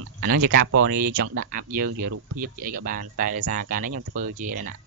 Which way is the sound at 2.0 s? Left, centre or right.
Right.